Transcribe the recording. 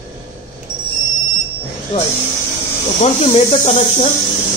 Right. So once you made the connection,